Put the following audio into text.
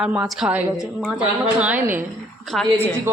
আর মাছ খাওয়া গেছে, মাছ এখনো খায়নি, খাচ্ছে।